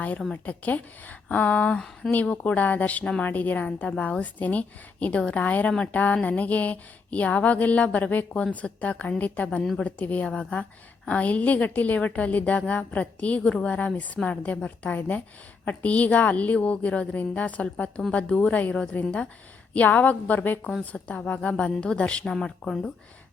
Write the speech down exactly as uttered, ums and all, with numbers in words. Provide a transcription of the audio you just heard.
ರಾಯರ ಮಠಕ್ಕೆ. ನೀವು ಕೂಡ ದರ್ಶನ ಮಾಡಿದ್ದೀರಾ ಅಂತ ಭಾವಿಸ್ತೀನಿ. ಇದು ರಾಯರ ಮಠ. ನನಗೆ ಯಾವಾಗೆಲ್ಲ ಬರಬೇಕು ಅನಿಸುತ್ತಾ ಖಂಡಿತ ಬಂದ್ಬಿಡ್ತೀವಿ ಆವಾಗ. ಇಲ್ಲಿ ಗಟ್ಟಿ ಲೇಔಟಲ್ಲಿದ್ದಾಗ ಪ್ರತಿ ಗುರುವಾರ ಮಿಸ್ ಮಾಡದೆ ಬರ್ತಾಯಿದ್ದೆ. ಬಟ್ ಈಗ ಅಲ್ಲಿ ಹೋಗಿರೋದ್ರಿಂದ, ಸ್ವಲ್ಪ ತುಂಬ ದೂರ ಇರೋದ್ರಿಂದ ಯಾವಾಗ ಬರಬೇಕು ಅನಿಸುತ್ತೋ ಆವಾಗ ಬಂದು ದರ್ಶನ ಮಾಡಿಕೊಂಡು.